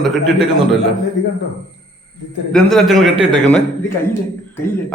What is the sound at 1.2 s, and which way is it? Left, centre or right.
Speech, left.